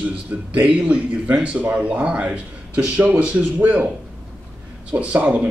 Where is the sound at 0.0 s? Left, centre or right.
Centre.